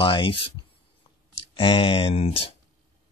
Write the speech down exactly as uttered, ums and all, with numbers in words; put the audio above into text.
Life, and